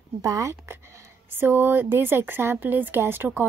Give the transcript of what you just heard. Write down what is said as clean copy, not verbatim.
Back. So this example is gastrocolic.